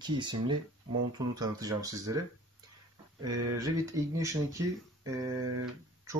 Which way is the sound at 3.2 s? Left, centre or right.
Centre.